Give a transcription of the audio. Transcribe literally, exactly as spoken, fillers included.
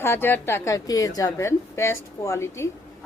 হাজার টাকায় পেয়ে যাবেন, বেস্ট কোয়ালিটি।